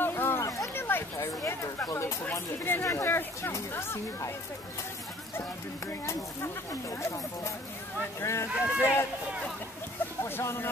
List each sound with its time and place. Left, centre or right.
0.0 s a sound: left
2.6 s speech: left
5.3 s speech: left
8.5 s speech: centre
10.2 s speech: left